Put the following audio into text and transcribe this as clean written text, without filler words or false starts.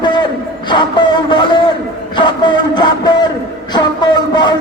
সকল দলের, সকল জাতের, সকল বর্ণের।